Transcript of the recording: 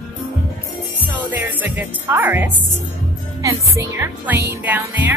So there's a guitarist and singer playing down there.